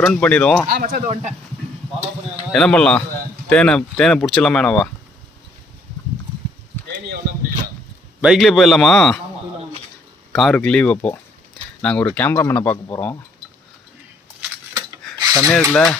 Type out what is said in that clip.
Run பண்ணிடுவோம். என்ன பண்ணலாம்? தேனை பிடிச்சிடலாமா? என்னவா பைக்லேயே போயிடலாமா? காருக்கு லீவ். அப்போது நாங்கள் ஒரு கேமராமேனை பார்க்க போகிறோம். செம்மையாக இருக்குல்ல?